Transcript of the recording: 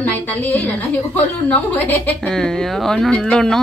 Này ta li là nó hiểu luôn nóng vậy. Luôn nóng.